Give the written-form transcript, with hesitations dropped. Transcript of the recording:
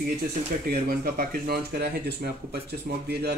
CHSL का tier 1 का package launch करा है, जिसमें आपको 25 मॉक दिए जा रहे हैं।